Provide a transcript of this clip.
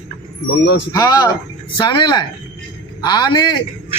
हा सामील आहे आणि.